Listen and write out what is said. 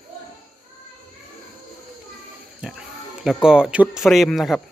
เนี่ยแล้วก็ชุดเฟรมนะครับ